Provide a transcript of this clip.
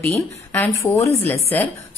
And 4 is lesser.